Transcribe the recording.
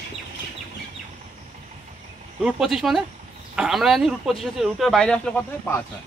Root 25 মানে আমরা জানি রুট 25 হচ্ছে রুটের বাইরে আসলে কত হয়? 5 হয়।